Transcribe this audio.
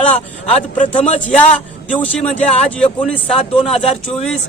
आज प्रथमच या दिवशी म्हणजे आज 19/7/2024.